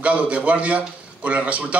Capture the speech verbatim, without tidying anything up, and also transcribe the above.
De guardia, con el resultado.